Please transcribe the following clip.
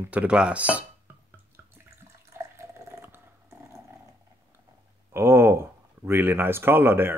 To the glass. Oh, really nice color there.